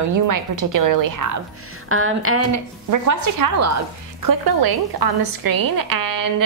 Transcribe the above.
You might particularly have. And request a catalog. Click the link on the screen and